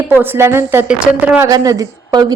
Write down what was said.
पोहोचल्यानंतर ते चंद्रभागा नदीत पवित्र.